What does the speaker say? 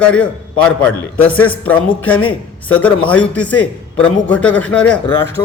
कार्य पार पाडले. तसेच प्रामुख्याने सदर महायुतीचे प्रमुख घटक असणाऱ्या राष्ट्रवादी.